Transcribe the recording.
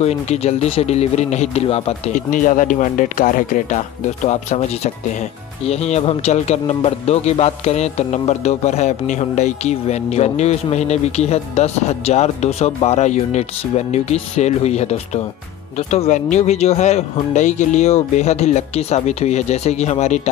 को इनकी जल्दी से डिलीवरी नहीं दिलवा पाते। इतनी ज़्यादा डिमांडेड कार है क्रेटा दोस्तों, आप समझ ही सकते हैं। यहीं अब हम चलकर नंबर 2 की बात करें तो नंबर 2 पर है अपनी हुंडई की वेन्यू। वेन्यू इस महीने बिकी है 10,212 यूनिट्स वेन्यू की सेल हुई है दोस्तों। दोस्तों वेन्यू भी जो है हुंडई के लिए वो बेहद ही लक्की साबित हुई है। जैसे कि हमारी।